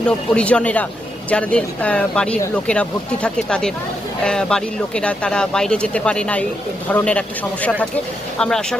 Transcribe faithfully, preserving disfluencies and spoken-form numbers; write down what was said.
পরিজনেরা, যাদের বাড়ির লোকেরা ভর্তি থাকে, তাদের বাড়ির লোকেরা তারা বাইরে যেতে পারে না, এই ধরনের একটা সমস্যা থাকে। আমরা আশা।